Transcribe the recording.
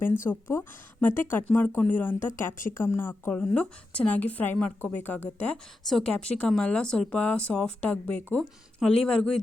ಸೊಪ್ಪು ಮತ್ತು ಕಟ್ ಮಾಡ್ಕೊಂಡಿರೋಂಥ ಕ್ಯಾಪ್ಸಿಕಮ್ನ ಹಾಕ್ಕೊಂಡು ಚೆನ್ನಾಗಿ ಫ್ರೈ ಮಾಡ್ಕೋಬೇಕಾಗುತ್ತೆ. ಸೊ ಕ್ಯಾಪ್ಸಿಕಮ್ ಎಲ್ಲ ಸ್ವಲ್ಪ ಸಾಫ್ಟ್ ಆಗಬೇಕು, ಅಲ್ಲಿವರೆಗೂ.